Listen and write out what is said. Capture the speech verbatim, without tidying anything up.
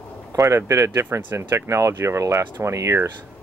Quite a bit of difference in technology over the last twenty years.